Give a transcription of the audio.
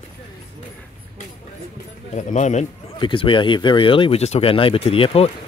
And at the moment, because we are here very early, we just took our neighbour to the airport.